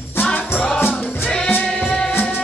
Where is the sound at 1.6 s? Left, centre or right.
Centre.